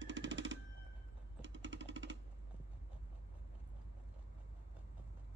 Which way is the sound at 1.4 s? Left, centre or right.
Right.